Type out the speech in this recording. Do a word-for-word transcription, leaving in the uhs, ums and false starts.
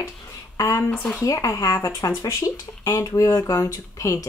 Um, so here I have a transfer sheet and we are going to paint.